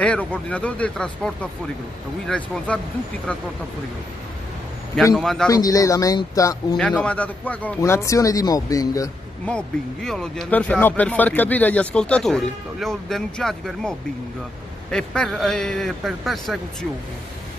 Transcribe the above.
Ero coordinatore del trasporto a Fuorigrotta, quindi responsabile di tutti i trasporti a Fuorigrotta. Quindi lei lamenta un'azione di mobbing. Mobbing, io l'ho denunciato. No, per far capire agli ascoltatori. Certo, li ho denunciati per mobbing e per persecuzione.